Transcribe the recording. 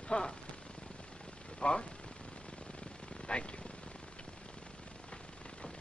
Park. The park? Thank you.